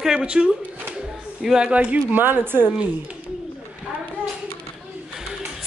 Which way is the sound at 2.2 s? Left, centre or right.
Right.